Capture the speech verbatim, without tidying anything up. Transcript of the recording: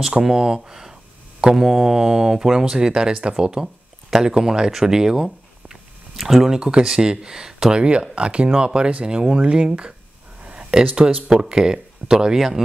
Cómo, cómo podemos editar esta foto, tal y como la ha hecho Diego. Lo único que si todavía aquí no aparece ningún link, esto es porque todavía no.